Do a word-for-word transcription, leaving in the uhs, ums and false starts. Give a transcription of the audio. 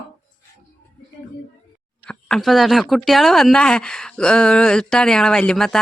അപ്പൊ ഇതാ കുട്ടികൾ വന്ന ഇട്ടാണ് ഞങ്ങളെ വല്യമ്മ.